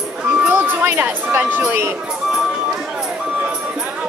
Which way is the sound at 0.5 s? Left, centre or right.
Right.